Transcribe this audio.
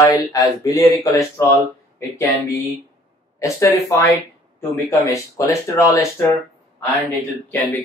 As biliary cholesterol, it can be esterified to become a cholesterol ester, and it can be